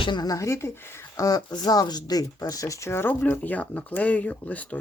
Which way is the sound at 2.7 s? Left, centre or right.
Left.